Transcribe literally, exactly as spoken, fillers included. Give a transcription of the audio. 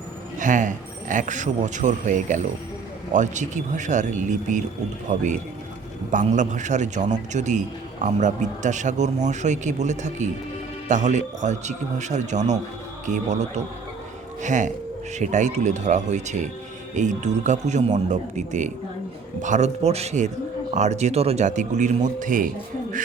হ্যাঁ, একশো বছর হয়ে গেল অলচিকি ভাষার লিপির উদ্ভবের। বাংলা ভাষার জনক যদি আমরা বিদ্যাসাগর মহাশয়কে বলে থাকি, তাহলে অলচিকি ভাষার জনক কে বলতো? হ্যাঁ, সেটাই তুলে ধরা হয়েছে এই দুর্গাপুজো মণ্ডপটিতে। ভারতবর্ষের আর্যেতর জাতিগুলির মধ্যে।